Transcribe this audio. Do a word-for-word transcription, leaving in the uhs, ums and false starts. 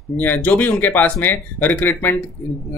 जो भी उनके पास में रिक्रूटमेंट।